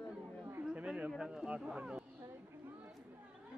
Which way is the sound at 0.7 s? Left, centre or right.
Right.